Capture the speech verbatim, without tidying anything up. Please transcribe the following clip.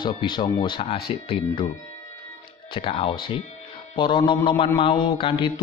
Bisa ngosak-asik tendha. Cekak aose, para nom-noman mau kanthi.